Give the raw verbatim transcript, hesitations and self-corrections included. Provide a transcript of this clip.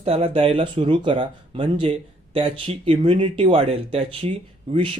त्याला द्यायला सुरू करा, म्हणजे त्याची इम्युनिटी वाढेल, त्याची विष.